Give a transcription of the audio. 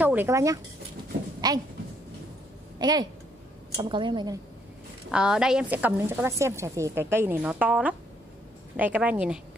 Châu này các bác nhá. Anh ơi, cầm em này. Ở đây em sẽ cầm lên cho các bác xem, vì cái cây này nó to lắm. Đây các bác nhìn này.